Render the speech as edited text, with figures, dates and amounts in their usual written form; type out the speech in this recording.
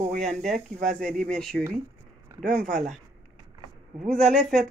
Coriander qui va aider mes chéris. Donc voilà. Vous allez faire.